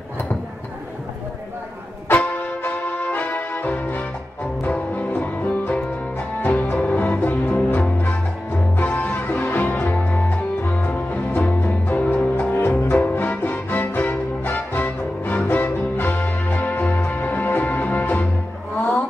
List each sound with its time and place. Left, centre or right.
2.0 s music: left
12.5 s music: left